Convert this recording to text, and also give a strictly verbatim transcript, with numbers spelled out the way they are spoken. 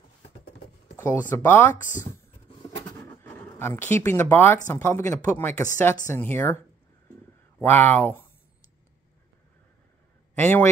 Close the box. I'm keeping the box. I'm probably gonna put my cassettes in here. Wow. Anyway.